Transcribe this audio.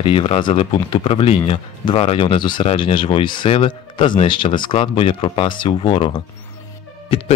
Вразили пункт управління, два райони зосередження живої сили та знищили склад боєприпасів ворога.